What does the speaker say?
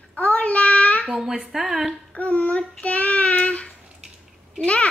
Hola. ¿Cómo están? ¿Cómo está?